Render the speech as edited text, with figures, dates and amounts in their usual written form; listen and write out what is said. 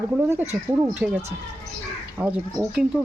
গুলো দেখেছো পুরো উঠে গেছে। আর ও কিন্তু।